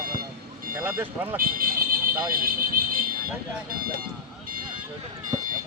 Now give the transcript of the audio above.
খেলা দিয়ে সরান লাগছে। তাই।